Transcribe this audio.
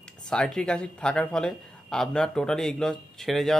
Citric acid থাকার ফলে আপনার টোটালি এগুলো ছেড়ে যাওয়া।